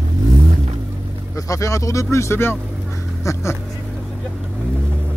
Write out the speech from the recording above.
Ça fera faire un tour de plus, c'est bien.